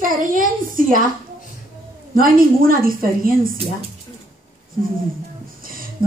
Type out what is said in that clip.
Diferencia. No hay ninguna diferencia. No.